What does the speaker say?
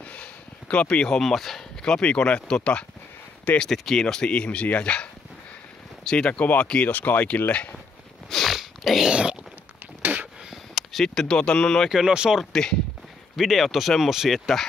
Klapihommat, klapikone testit kiinnosti ihmisiä ja siitä kova kiitos kaikille. Sitten no sortti videot on semmosia, että